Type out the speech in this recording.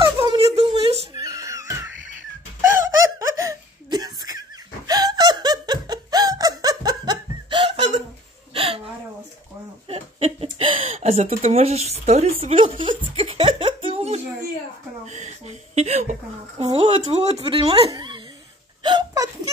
Обо мне думаешь? Разговаривала спокойно. А зато ты можешь в сторис выложить, какая ты умная. В канал свой. Канал. Вот, понимаешь?